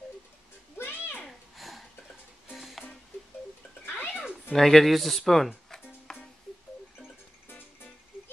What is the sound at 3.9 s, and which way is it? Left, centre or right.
Cat, left.